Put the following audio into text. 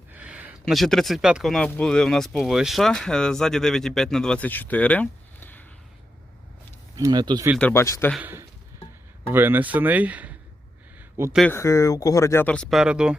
Значить, 35-ка вона буде у нас повиша. Ззаді 9,5 на 24. Тут фільтр, бачите, винесений. У тих, у кого радіатор спереду.